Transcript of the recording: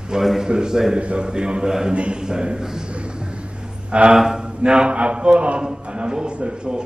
Well, you could have saved yourself, Dion, but I didn't want to tell you. Now, I've gone on and I've also talked.